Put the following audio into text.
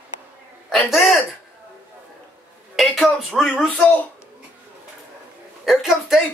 And then, in comes Rudy Russo. Here comes Dave.